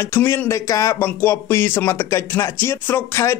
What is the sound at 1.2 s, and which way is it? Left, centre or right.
Speech, left.